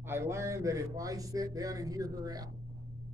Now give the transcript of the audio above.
I learned that if I sit down and hear her out,